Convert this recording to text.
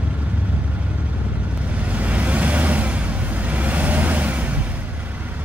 (no speech)